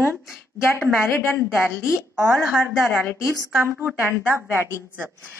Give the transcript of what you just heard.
Get married in Delhi. All her the relatives come to attend the weddings.